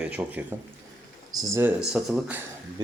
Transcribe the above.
Çok yakın. Size satılık.